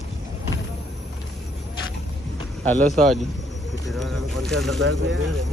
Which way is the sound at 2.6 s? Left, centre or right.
Centre.